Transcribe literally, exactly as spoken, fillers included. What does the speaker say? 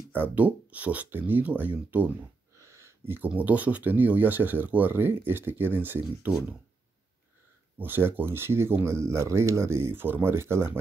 A do sostenido hay un tono. Y como do sostenido ya se acercó a re, este queda en semitono. O sea, coincide con la regla de formar escalas mayores.